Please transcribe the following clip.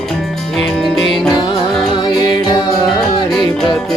ఎండిన ఎడారి.